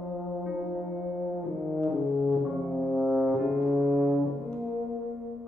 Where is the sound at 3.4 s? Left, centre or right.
Centre.